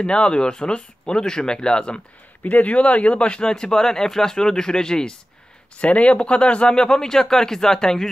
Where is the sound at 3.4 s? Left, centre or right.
Left.